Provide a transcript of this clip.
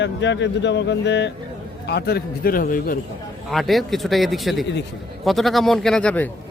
একজাট এই দুটো আমার কাছে 8-এর ভিতরে হবে এবার। 8-এর কিছুটা এদিক সেদিক। এদিক সেদিক। কত টাকা মন কেনা যাবে?